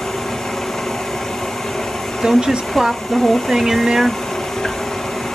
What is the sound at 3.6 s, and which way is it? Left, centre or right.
Speech, centre.